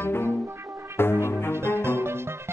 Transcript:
(no speech)